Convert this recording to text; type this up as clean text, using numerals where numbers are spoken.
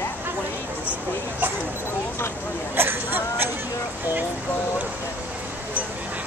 That way, the stage could cover the entire oval.